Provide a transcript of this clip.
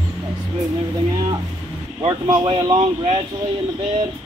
Smoothing everything out. Working my way along gradually in the bed.